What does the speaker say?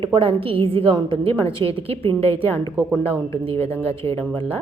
పెట్టుకోవడానికి ఈజీగా ఉంటుంది. మన చేతికి పిండి అయితే అంటుకోకుండా ఉంటుంది ఈ విధంగా చేయడం వల్ల.